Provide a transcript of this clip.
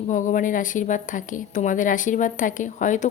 ভগবানের আশীর্বাদ থাকে, তোমাদের আশীর্বাদ থাকে, হয়তো।